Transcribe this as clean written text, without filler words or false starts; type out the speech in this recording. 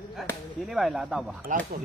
ဒီလေးပါလာတော့ပါ။ ဘလောက်ဆို။